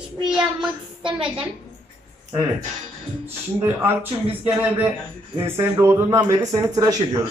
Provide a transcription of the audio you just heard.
Hiçbir yapmak istemedim. Evet. Şimdi Alp'cim biz genelde sen doğduğundan beri seni tıraş ediyoruz.